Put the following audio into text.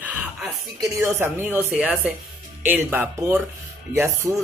Así, queridos amigos, se hace el vapor. Ya suda.